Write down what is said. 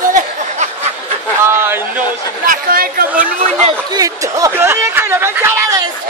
Ay, no. La coge como un muñequito. Yo dije que no me echara de eso.